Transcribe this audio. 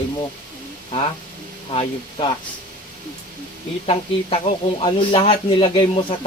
Mo. Ha? Hayop ka. Kitang-kita ko kung ano lahat nilagay mo sa